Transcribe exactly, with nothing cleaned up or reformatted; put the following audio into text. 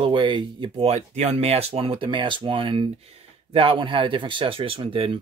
Way you bought the unmasked one with the masked one, and that one had a different accessory, this one didn't.